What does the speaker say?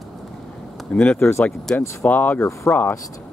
And then if there's like dense fog or frost,